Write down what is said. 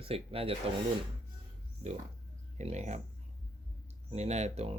รู้สึกน่าจะตรงรุ่น ดูเห็นไหมครับ อันนี้น่าจะตรง